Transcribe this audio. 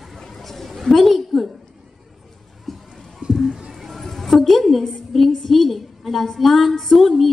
Very good. Forgiveness brings healing, and our land so needs.